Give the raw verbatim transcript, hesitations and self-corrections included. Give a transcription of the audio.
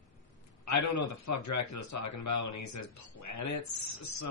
I don't know what the fuck Dracula's talking about when he says planets, so.